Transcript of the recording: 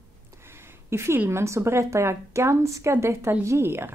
I filmen så berättar jag ganska detaljerat.